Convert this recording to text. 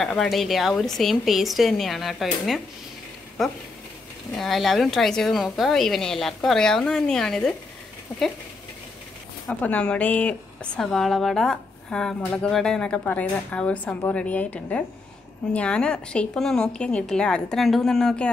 വടയില്ലേ, ആ ഒരു same taste തന്നെയാണ് കേട്ടോ ഇതിന്. അപ്പം എല്ലാവരും ട്രൈ ചെയ്ത് നോക്കുക. ഇവനെ എല്ലാവർക്കും അറിയാവുന്ന തന്നെയാണിത്. ഓക്കെ, അപ്പോൾ നമ്മുടെ സവാള വട, മുളക് വട എന്നൊക്കെ പറയുന്ന ആ ഒരു സംഭവം റെഡിയായിട്ടുണ്ട്. ഞാൻ ഷേപ്പൊന്നും നോക്കിയാൽ കിട്ടില്ല. ആദ്യത്തെ 2-3 എണ്ണമൊക്കെ.